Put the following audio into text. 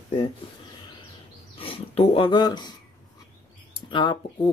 हैं। तो अगर आपको।